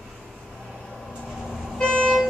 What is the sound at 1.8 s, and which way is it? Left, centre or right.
Vehicle, centre.